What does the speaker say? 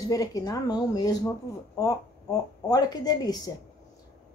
Verem aqui na mão mesmo, ó, ó, olha que delícia.